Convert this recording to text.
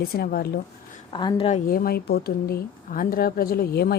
తెలిసిన వాళ్ళు. ఆంధ్ర ఏమైపోతుంది? ఆంధ్ర ప్రజలు ఏమై.